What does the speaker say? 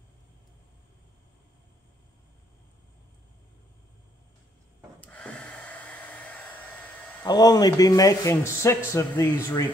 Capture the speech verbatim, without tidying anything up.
I'll only be making six of these.